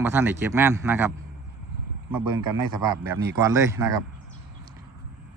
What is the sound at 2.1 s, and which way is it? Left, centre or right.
Speech, right.